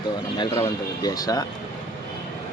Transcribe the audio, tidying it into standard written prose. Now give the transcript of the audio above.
ನಮ್ಮೆಲ್ಲರ ಒಂದು ಉದ್ದೇಶ.